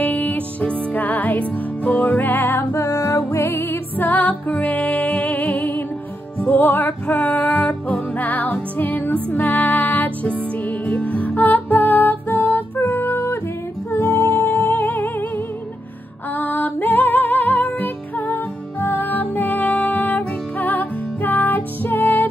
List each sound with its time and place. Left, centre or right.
0.0 s music: left
2.7 s music: left
4.0 s music: left
5.5 s music: left
10.6 s music: left